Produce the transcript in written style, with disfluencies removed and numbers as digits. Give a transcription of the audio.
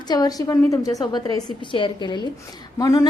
मागच्या वर्षी पण मी तुमच्यासोबत रेसिपी शेअर केलेली म्हणून.